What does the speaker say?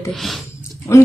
थे।